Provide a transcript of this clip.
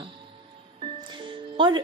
और।